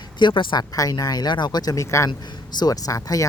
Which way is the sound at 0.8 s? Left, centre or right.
Left.